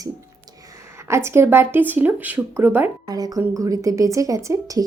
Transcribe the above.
আজকের বারটি ছিল শুক্রবার, আর এখন ঘড়িতে বেজে গেছে ঠিক।